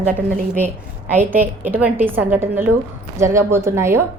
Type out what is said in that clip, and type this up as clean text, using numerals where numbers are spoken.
సంఘటనలు ఇవే. అయితే ఎటువంటి సంఘటనలు జరగబోతున్నాయో.